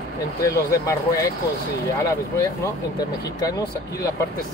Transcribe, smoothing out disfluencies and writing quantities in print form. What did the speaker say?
Entre los de Marruecos y árabes, no, entre mexicanos, aquí la parte.